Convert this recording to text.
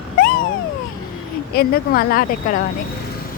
ఎందుకు మళ్ళీ ఆటో ఎక్కడం అని.